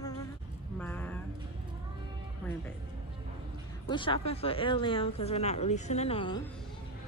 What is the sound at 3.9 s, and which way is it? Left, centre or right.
Speech, centre.